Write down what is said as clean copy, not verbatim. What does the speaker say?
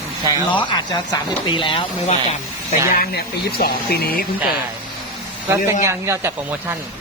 ใช่ครับ ล้ออาจจะ 30 ปีแล้วไม่ว่ากัน แต่ยางเนี่ยปี 22 ปีนี้เพิ่งเกิด ใช่ก็เป็นยางที่เราจัดโปรโมชั่น